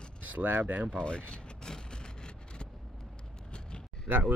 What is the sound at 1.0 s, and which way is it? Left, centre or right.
Speech, left.